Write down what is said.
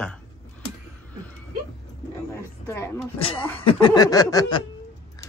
Estreno será.